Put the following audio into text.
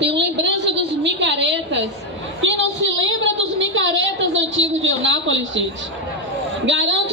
Tenho lembrança dos micaretas. Quem não se lembra dos micaretas antigos de Eunápolis, gente? Garanto